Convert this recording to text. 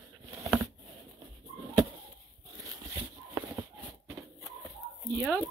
Yep.